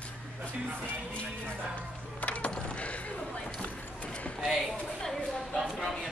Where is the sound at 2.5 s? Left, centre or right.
Left.